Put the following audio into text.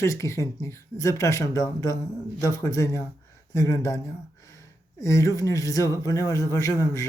Wszystkich chętnych zapraszam do wchodzenia, zaglądania. Również, ponieważ zauważyłem, że